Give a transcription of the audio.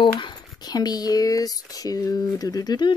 Can be used to